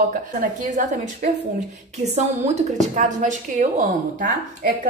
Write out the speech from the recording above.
Aqui exatamente os perfumes que são muito criticados, mas que eu amo, tá? É.